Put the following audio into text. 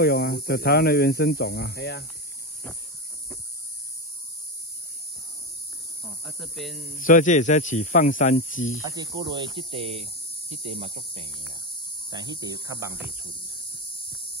用啊，就台湾的原生种啊。系啊。哦，啊这边。所以这会使饲放山鸡。啊，这过落这块，彼块嘛足平的啦，但彼块较望袂出去。